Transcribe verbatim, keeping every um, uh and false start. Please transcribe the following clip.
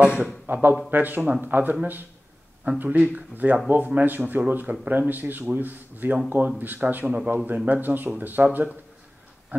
The, about person and otherness, and to link the above-mentioned theological premises with the ongoing discussion about the emergence of the subject.